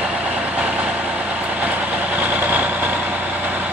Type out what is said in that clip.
(no speech)